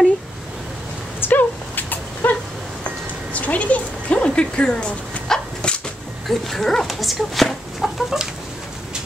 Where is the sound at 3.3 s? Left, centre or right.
Left.